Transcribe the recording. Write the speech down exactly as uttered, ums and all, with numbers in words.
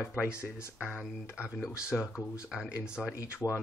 Places and having little circles, and inside each one.